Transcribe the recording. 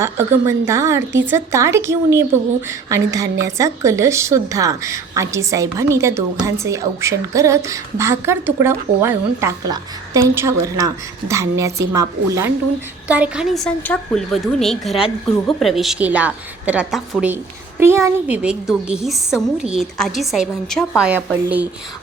अगं मंदा, आरतीचं ताट घेऊन ये बघू आणि धान्याचा कलशसुद्धा. आजीसाहेबांनी त्या दोघांचे औक्षण करत भाकर तुकडा ओवाळून टाकला त्यांच्यावरना. धान्याचे माप ओलांडून कारखानीसांच्या कुलवधूने घरात गृहप्रवेश केला. तर आता पुढे प्रिया आणि विवेक दोघेही समोर येत आजीसाहेबांच्या पाया पडले.